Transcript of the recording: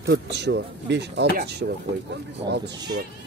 Төрт тиши бар, беш, алты тиши бар койко. Алты тиши бар.